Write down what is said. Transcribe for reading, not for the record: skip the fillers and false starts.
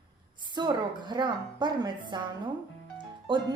40 грам пармезану, 1